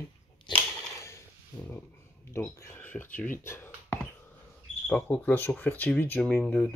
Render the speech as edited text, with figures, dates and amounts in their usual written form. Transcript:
Voilà. Donc, Fertivit. Par contre, là, sur Fertivit, je mets une